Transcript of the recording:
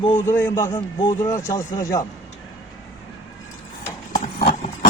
Boğdurayım bakın, boğdurarak çalıştıracağım.